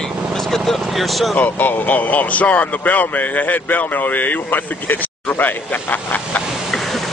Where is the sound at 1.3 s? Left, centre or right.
Left.